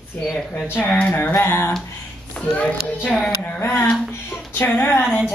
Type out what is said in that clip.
Scarecrow, turn around. Scarecrow, turn around. Turn around and